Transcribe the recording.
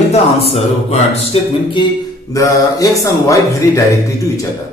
The answer statement ki the x and y vary directly to each other.